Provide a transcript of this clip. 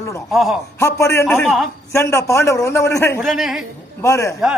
சொல்லணும். அப்படி என்று சென்ற பாண்டவர் வந்த உடனே பாரு.